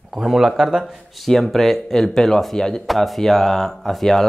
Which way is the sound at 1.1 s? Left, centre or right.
Centre.